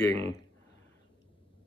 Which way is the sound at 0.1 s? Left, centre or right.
Right.